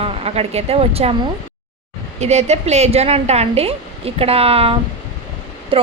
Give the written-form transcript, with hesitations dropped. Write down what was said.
అక్కడికైతే వచ్చాము. ఇదైతే ప్లే జోన్ అంట అండి. ఇక్కడ.